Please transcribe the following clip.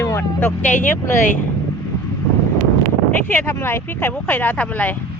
หมดตกใจเยบเลย เอ็กเซียทำอะไร พี่ไข่มุกไข่ดาวทำอะไร